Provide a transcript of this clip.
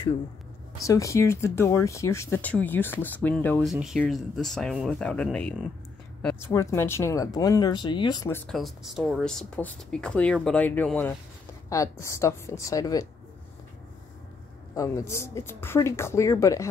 2. So here's the door, here's the two useless windows, and here's the sign without a name. It's worth mentioning that the windows are useless because the store is supposed to be clear, but I didn't want to add the stuff inside of it. It's pretty clear, but it